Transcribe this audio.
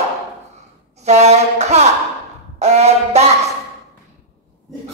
The car, a bus.